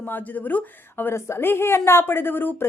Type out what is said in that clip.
ಸಮಾಜದವರು ಅವರ ಸಲಹೆಯನ್ನ ಪಡೆದವರು.